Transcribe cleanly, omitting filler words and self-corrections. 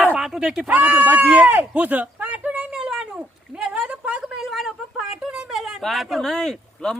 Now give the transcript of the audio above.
પાટું દેખી પાટા પેલ બાજીએ. શું છે? પાટું નહીં મેલવાનું. મેલવા તો પગ મેલવાનો, પણ પાટું નહીં મેલવાનું. પાટું નહીં.